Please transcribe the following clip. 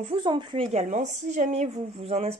Vous ont plu également. Si jamais vous vous en inspirez